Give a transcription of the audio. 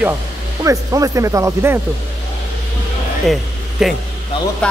Ó. Vamos ver se tem metanol aqui dentro. É, tem. Tá lotado.